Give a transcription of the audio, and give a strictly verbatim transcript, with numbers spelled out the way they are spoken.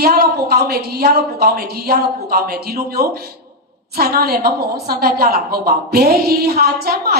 ရတော့ပိုကောင်းမယ်ဒီရတော့ပိုကောင်းမယ်ဒီရတော့ပိုကောင်းမယ်ဒီလိုမျိုးဆန္ဒလည်းမမွန်စမ်းသက်ပြတာမဟုတ်ပါဘူး။ဘယ်ရေဟာကျမ်းမာ